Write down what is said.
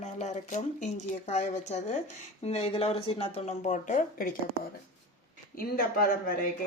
நல்லா இருக்கும். இஞ்சியை காய வச்சது இந்த இதில் ஒரு சின்ன துண்டும் போட்டு இடிக்க போகிறேன். இந்த பதம் வரைக்கும்.